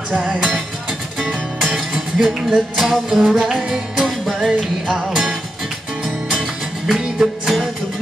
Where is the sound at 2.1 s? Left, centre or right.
Centre.